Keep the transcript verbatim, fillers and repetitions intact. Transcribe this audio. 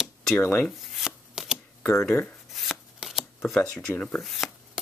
Deerling, Gurdurr, Professor Juniper.